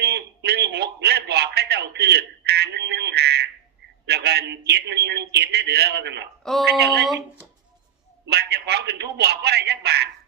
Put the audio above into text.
5116 เลยบอกเขาเจ้าซื้อ 5115 แล้วก็ 7117 ได้เด้อว่าซั่นเนาะ โอ้ เขาเจ้าเลย บาดเจ้าของเป็นผู้บอกบ่ได้จักบาท